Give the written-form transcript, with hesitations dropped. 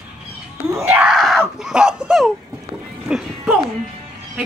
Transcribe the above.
No! Boom!